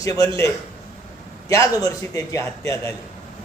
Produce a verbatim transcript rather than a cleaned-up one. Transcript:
बनले त्याच वर्षी त्याची हत्या झाली.